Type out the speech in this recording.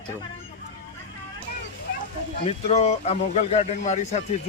મિત્રો, આ મોગલ ગાર્ડન મારી સાથે.